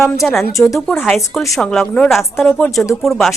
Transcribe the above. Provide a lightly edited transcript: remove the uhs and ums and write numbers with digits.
জানান, Jadupur high school সংলগ্ন রাস্তার ওপর যদুপুর বাস